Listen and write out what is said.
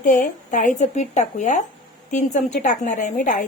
ते डाळीचं पीठ टाकूया. 3 चमचे टाकणार आहे मी डाळी.